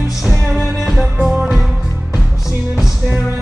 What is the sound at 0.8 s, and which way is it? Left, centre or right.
Music, centre.